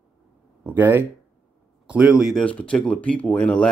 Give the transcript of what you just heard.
Okay? Clearly, there's particular people in